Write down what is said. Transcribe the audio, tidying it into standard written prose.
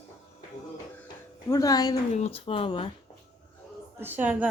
Burada ayrı bir mutfağı var. Dışarıda.